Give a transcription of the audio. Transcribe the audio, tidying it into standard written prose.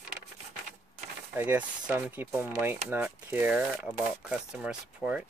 I guess some people might not care about customer support.